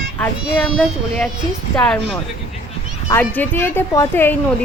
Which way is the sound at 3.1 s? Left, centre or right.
Centre.